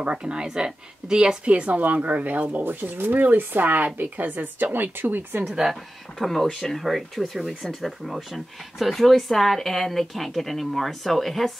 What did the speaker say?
Recognize it. The DSP is no longer available, which is really sad because it's only 2 weeks into the promotion, or 2 or 3 weeks into the promotion. So it's really sad, and they can't get any more. So it has